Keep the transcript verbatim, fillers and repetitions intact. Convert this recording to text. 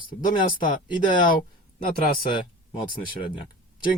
Do miasta ideał, na trasę mocny średniak. Dziękuję.